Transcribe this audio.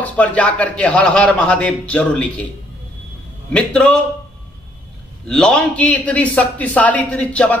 पर जाकर के हर हर महादेव जरूर लिखे। मित्रों, लौंग की इतनी शक्तिशाली, इतनी चमत्कारी।